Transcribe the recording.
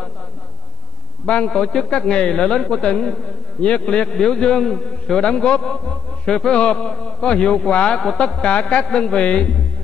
Ban tổ chức các ngày lễ lớn của tỉnh nhiệt liệt biểu dương sự đóng góp, sự phối hợp có hiệu quả của tất cả các đơn vị.